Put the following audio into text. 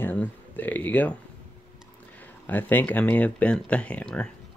And there you go. I think I may have bent the hammer.